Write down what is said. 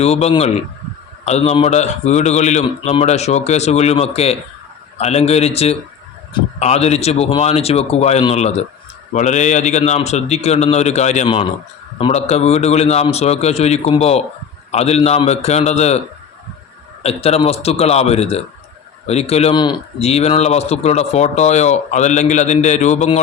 രൂപങ്ങൾ അത് നമ്മുടെ വീടുകളിലും നമ്മുടെ ഷോക്കേസുകളിലുമൊക്കെ അലങ്കരിച്ച് ആദരിച്ച് ബഹുമാനിച്ച് വെക്കുക എന്നുള്ളത് വളരെയധികം നാം ശ്രദ്ധിക്കേണ്ടുന്ന ഒരു കാര്യമാണ്. നമ്മുടെയൊക്കെ വീടുകളിൽ നാം ഷോക്കേസ് ഒരുക്കുമ്പോൾ അതിൽ നാം വെക്കേണ്ടത് ഇത്തരം വസ്തുക്കളാവരുത്. ഒരിക്കലും ജീവനുള്ള വസ്തുക്കളുടെ ഫോട്ടോയോ അതല്ലെങ്കിൽ അതിന്റെ രൂപങ്ങളോ.